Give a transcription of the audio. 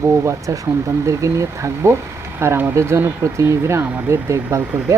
বউ বাচ্চা সন্তানদেরকে নিয়ে থাকবো, আর আমাদের জনপ্রতিনিধিরা আমাদের দেখভাল করবে।